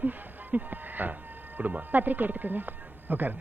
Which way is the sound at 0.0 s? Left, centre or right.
Right.